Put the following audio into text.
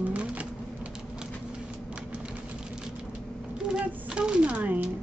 Oh, that's so nice.